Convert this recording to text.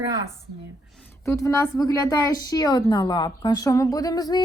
Красні. Тут в нас виглядає ще одна лапка. Що ми будемо з нею?